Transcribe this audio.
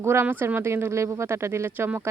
গুঁড়া মাছের মধ্যে কিন্তু লেবু পাতাটা দিলে চমৎকার।